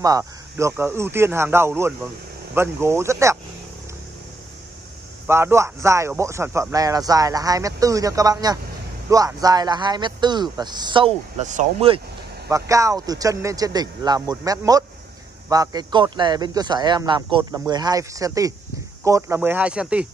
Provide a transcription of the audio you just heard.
Mà được ưu tiên hàng đầu luôn. Vân gỗ rất đẹp. Và đoạn dài của bộ sản phẩm này là dài là 2m4 nha các bác nhá. Đoạn dài là 2m4 và sâu là 60. Và cao từ chân lên trên đỉnh là 1m1. Và cái cột này bên cơ sở em làm cột là 12 cm. Cột là 12 cm.